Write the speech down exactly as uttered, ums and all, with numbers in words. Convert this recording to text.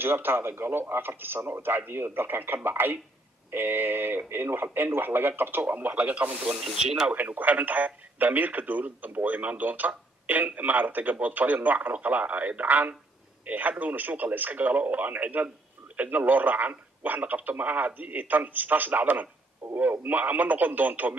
Jawaabtaada galo, afarta sano oo tacdiyada dalkan ka dhacay in wax in wax laga qabto ama wax laga qaban doono rajeyna, waxaynu ku xiran tahay damiirka dowladda dambe oo imaan doonta in maaragtay gaboodfalyo noocan oo kale ah ay dhacaan, hadhowna suuqa la iska galo oo aan cidna cidna loo raacan waxna qabto ma aha. Haddii ay tan taas dhacdana ma ma noqon doonto.